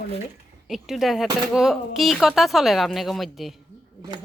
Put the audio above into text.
একটু দেখাতে গো, কি কথা চলে আপনাদের মধ্যে?